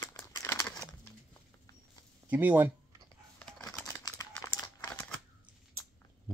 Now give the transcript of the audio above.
Give me one.